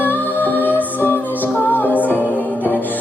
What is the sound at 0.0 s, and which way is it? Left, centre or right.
Music, left.